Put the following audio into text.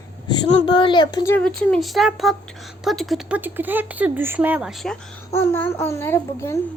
Şunu böyle yapınca bütün minişler pat patiküt patiküt hepsi düşmeye başlıyor. Ondan onları bugün.